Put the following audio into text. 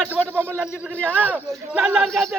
போட்டு பொம்பளை நினைச்சிட்டு இருக்கிறியா? நல்லா இருக்காது.